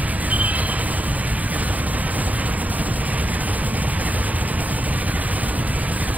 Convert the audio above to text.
(no speech)